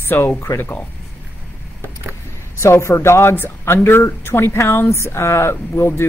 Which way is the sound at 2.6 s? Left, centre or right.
Left.